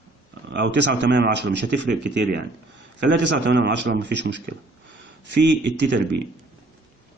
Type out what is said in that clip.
أو 9.8، مش هتفرق كتير يعني، خليها 9.8 مفيش مشكلة، في ال T تربيع.